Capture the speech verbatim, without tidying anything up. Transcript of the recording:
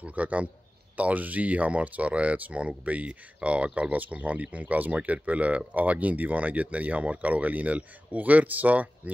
Թուրքական տարրի համար ծառայած Մանուկ բեյի կալվածքում հանդիպում կազմակերպելը ահագին դիվանագետների համար կարող է լինել ուղերձ, սա։